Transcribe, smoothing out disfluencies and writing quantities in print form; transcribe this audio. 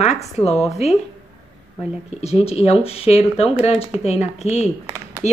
Max Love. Olha aqui. Gente, e é um cheiro tão grande que tem aqui. E